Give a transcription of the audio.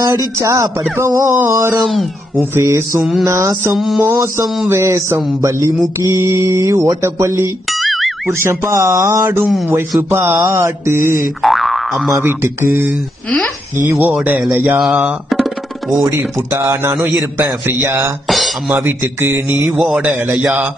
அடிச்சா படுப்ப ஓரம், உன் ஃபேசும் நாசம் மோசம் வேஷம் பள்ளி முக்கி ஓட்டப்பள்ளி. புருஷன் பாடும் ஒய்ஃபு பாட்டு, அம்மா வீட்டுக்கு நீ ஓடலையா? ஓடி புட்டா நானும் இருப்பேன் ஃப்ரீயா, அம்மா வீட்டுக்கு நீ ஓடலையா?